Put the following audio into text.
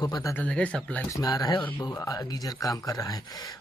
पता चलेगा सप्लाई उसमें आ रहा है और गीजर काम कर रहा है।